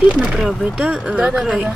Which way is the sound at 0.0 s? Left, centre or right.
Right.